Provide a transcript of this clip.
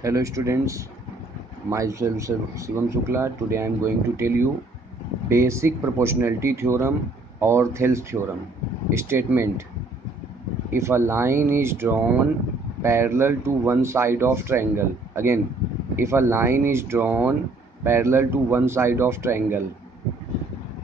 Hello students, myself Shivam Shukla. Today I am going to tell you basic proportionality theorem or Thales theorem. Statement: if a line is drawn parallel to one side of triangle, again if a line is drawn parallel to one side of triangle,